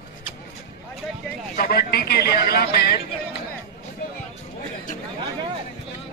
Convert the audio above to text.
कबड्डी के लिए अगला मैच।